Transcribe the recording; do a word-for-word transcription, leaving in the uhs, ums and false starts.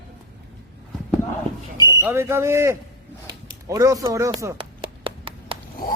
까비 까비. 어려웠어, 어려웠어.